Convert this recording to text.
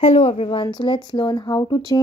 Hello everyone, so let's learn how to change